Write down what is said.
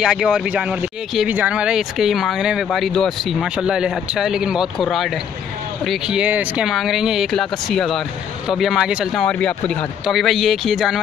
आगे और भी जानवर, एक ये भी जानवर है, इसके ये मांग रहे हैं व्यापारी 280, माशाल्लाह अच्छा है लेकिन बहुत खुर्राट है। और एक ये इसके मांग रहे हैं 1,80,000। तो अभी हम आगे चलते हैं और भी आपको दिखाते हैं। तो अभी भाई ये एक ये जानवर।